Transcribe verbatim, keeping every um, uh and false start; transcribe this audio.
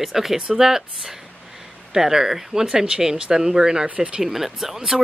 Okay, so that's better. Once I'm changed, then we're in our fifteen minute zone. So we're